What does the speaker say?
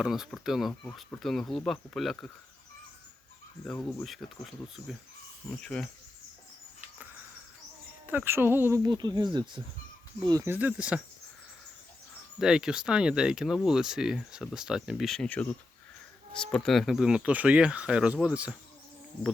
Гарно спортивно, по спортивних голубах, по поляках. Де голубочка також тут собі ночує. Так що голуби будуть тут гніздитися. Будуть гніздитися. Деякі в стані, деякі на вулиці, і все достатньо, більше нічого тут спортивних не будемо. То, що є, хай розводиться.